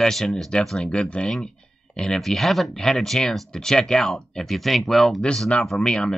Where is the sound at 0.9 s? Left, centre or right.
Left.